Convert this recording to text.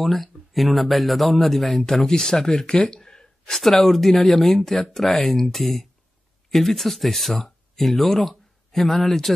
In una bella donna diventano, chissà perché, straordinariamente attraenti. Il vizio stesso, in loro, emana leggiadria.